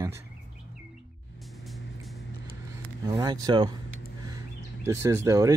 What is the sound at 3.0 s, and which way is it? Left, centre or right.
Speech, centre.